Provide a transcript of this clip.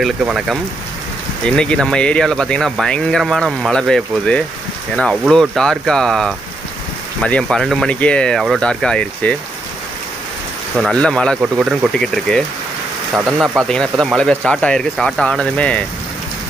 வணக்கம். இன்றைக்கி நம்ம ஏரியாவில் பார்த்தீங்கன்னா பயங்கரமான மழை பெய்ய போகுது. ஏன்னா அவ்வளோ டார்க்காக மதியம் 12 மணிக்கே அவ்வளோ டார்க்காக ஆயிடுச்சு. ஸோ நல்ல மழை கொட்டு கொட்டுன்னு கொட்டிக்கிட்டு இருக்கு. சடனாக பார்த்தீங்கன்னா இப்போ தான் மழை பெய்ய ஸ்டார்ட் ஆகிருக்கு. ஸ்டார்ட் ஆனதுமே